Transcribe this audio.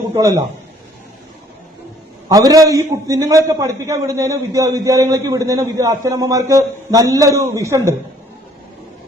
കുട്ടികളല്ല. അവര് ഈ കുഞ്ഞുങ്ങളെയൊക്കെ പഠിപ്പിക്കാൻ വിടുന്നതിന്, വിദ്യാലയങ്ങളിലേക്ക് വിടുന്നതിന് അച്ഛനമ്മമാർക്ക് നല്ലൊരു വിഷുണ്ട്.